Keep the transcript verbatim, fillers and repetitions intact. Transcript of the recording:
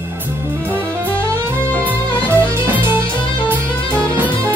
(no speech)